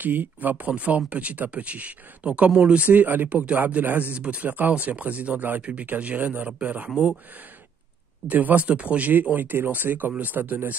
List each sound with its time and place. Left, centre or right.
0.0 s speech: right
2.9 s speech: right
5.6 s speech: right
8.3 s speech: right